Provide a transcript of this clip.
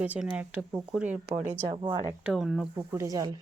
পেছনে একটা পুকুর, এরপরে যাব আর একটা অন্য পুকুরে জাল।